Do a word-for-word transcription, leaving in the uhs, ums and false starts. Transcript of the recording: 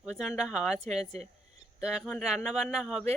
প্রচণ্ড হাওয়া ছেড়েছে। তো এখন রান্না বান্না হবে।